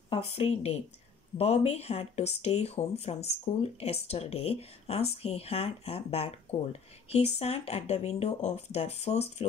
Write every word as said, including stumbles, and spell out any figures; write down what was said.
A free day. Bobby had to stay home from school yesterday as he had a bad cold. He sat at the window of their first floor.